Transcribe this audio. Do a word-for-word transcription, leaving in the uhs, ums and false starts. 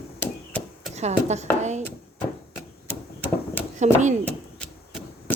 ข่าตะไคร้ ขมิ้น